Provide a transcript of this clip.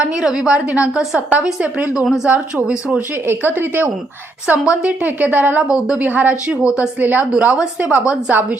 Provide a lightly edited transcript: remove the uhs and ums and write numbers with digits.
रविवार दिनांक 27 एप्रिल 2024 रोजी एकत्रित येऊन संबंधित ठेकेदाराला बौद्ध विहाराची होत असलेल्या दुरावस्थेबाबत जाब.